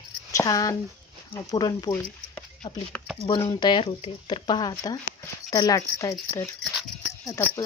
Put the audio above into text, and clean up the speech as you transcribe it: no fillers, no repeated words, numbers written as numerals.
छान पुरणपोळी आपली बनवून तयार होते. तर पहा आता त्या लाटतायत. तर आता.